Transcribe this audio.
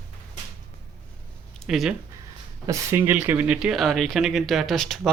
এই যে সিঙ্গেল ক্যাবিনেটই, আর এখানে কিন্তু অ্যাটাচড।